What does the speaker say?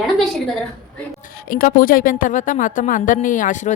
ఇంకా పూజ అయిపోయిన తర్వాత మా అత్తమ్మ అందరినీ.